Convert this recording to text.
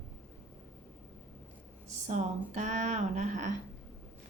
29นะคะ